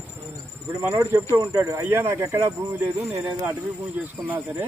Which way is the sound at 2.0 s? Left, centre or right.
Right.